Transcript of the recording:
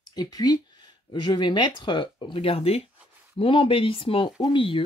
Et puis, je vais mettre, regardez, mon embellissement au milieu.